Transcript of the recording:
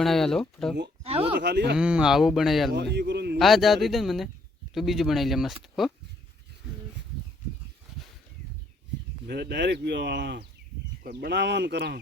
બનાવી આલો ફટાફટ. મો તો ખાલી. આવું બનાવી આલ મને. ઈ કરો ને. આ જ આપી દે ને મને, તું બીજું બનાવી લે મસ્ત હો. મેં ડાયરેક્ટ પીવા વાળા કોઈ બનાવવાનું કરા.